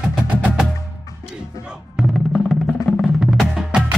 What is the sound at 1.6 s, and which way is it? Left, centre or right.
Music, centre.